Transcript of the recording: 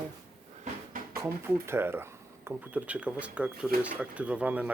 Komputer. Komputer ciekawostka, który jest aktywowany na